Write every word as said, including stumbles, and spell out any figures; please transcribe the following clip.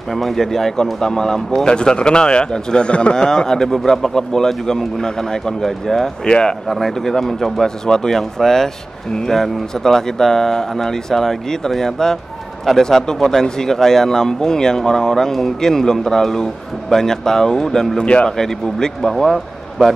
Memang jadi ikon utama Lampung. Dan sudah terkenal ya. Dan sudah terkenal. Ada beberapa klub bola juga menggunakan ikon gajah. Ya. Nah, karena itu kita mencoba sesuatu yang fresh. Hmm. Dan setelah kita analisa lagi, ternyata ada satu potensi kekayaan Lampung yang orang-orang mungkin belum terlalu banyak tahu dan belum ya. dipakai di publik, bahwa